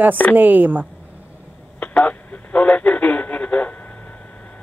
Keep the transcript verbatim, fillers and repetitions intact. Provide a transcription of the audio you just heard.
Name. So let it be, Jesus.